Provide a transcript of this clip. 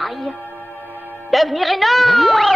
Devenir énorme.